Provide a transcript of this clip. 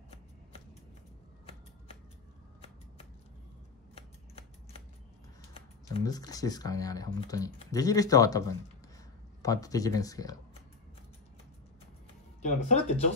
難しいですからね、あれ、本当に。できる人は多分、パッてできるんですけど。でもなんかそれって女